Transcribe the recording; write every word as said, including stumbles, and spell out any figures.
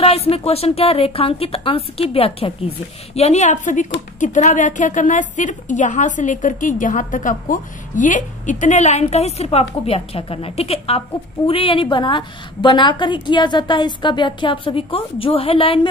इसमें क्वेश्चन क्या है, रेखांकित अंश की व्याख्या कीजिए, यानी आप सभी को कितना व्याख्या करना है, सिर्फ यहां से लेकर के यहां तक आपको ये इतने लाइन का ही सिर्फ आपको व्याख्या करना है, ठीक है। आपको पूरे यानी बना बनाकर ही किया जाता है इसका व्याख्या आप सभी को जो है लाइन में।